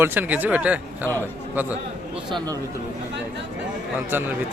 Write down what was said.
বলছেন কিছু এটা ভাই কত? 55-র ভিতর। 55-র ভিতর।